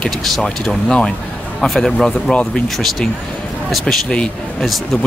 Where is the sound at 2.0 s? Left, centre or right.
Centre.